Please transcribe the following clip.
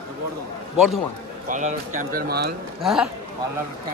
Bardhaman. Parlour ক্যাম্পের মাল। হ্যাঁ। পার্লার।